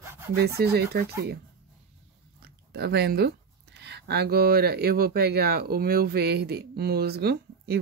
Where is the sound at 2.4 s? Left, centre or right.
Right.